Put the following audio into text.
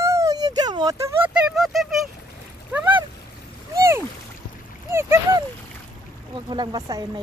You got water, water, water, baby. Come on. Yeah. Yeah, come on. Huwag mo lang basahin na.